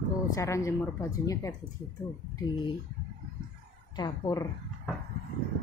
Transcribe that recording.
Tuh cara jemur bajunya kayak begitu di dapur.